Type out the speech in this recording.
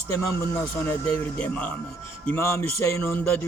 İstemem bundan sonra devri devamı. İmam Hüseyin onda.